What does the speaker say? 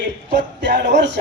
22 ವರ್ಷ.